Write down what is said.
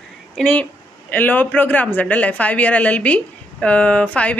ഇനി law programmes ഉണ്ട് അല്ലേ? 5 year LLB, 5.